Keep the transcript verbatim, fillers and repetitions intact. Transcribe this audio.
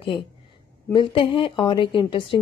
रखें। मिलते हैं और एक इंटरेस्टिंग।